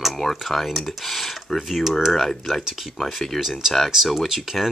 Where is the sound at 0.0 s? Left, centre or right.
Centre.